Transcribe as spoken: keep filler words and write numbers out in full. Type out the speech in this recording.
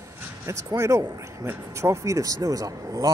That's quite old. But twelve feet of snow is a lot.